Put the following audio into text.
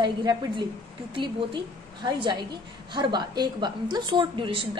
जाएगी rapidly, quickly बहुत ही high जाएगी हर बार, एक बार मतलब शॉर्ट ड्यूरेशन का।